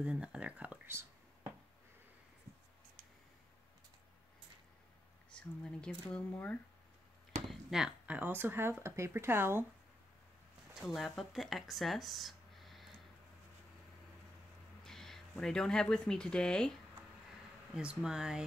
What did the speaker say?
Than the other colors. So I'm going to give it a little more. Now, I also have a paper towel to lap up the excess. What I don't have with me today is my